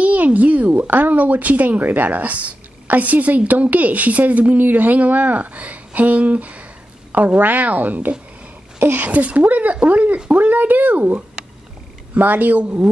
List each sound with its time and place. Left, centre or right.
0.0 s speech: right